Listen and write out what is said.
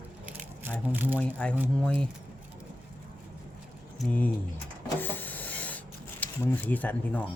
อายห่วยๆ อายห่วยๆ นี่ เบิ่งสีสันพี่น้อง